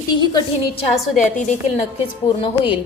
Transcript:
कितीही कठीण इच्छा असू द्या, ती देखील नक्कीच पूर्ण होईल.